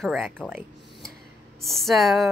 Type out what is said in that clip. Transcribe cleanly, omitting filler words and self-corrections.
Correctly. So.